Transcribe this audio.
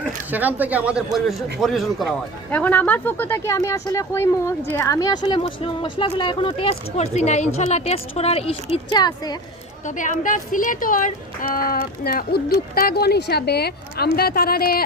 সেখান থেকে আমাদের পরিবেশন করা হয়। এখন আমার পক্ষ থাকি আমি আসলে কইমু যে আমি আসলে মশলাগুলা এখনো টেস্ট করছি না, ইনশাল্লাহ টেস্ট করার ইচ্ছা আছে। তবে আমরা সিলেটর উদ্যোক্তাগণ হিসাবে আমরা তারারে